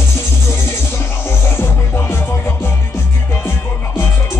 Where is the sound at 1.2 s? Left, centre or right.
Left.